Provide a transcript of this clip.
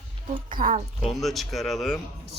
Bu kaldı. Onu da çıkaralım.